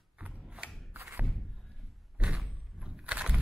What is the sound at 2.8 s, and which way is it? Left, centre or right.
Vehicle, centre.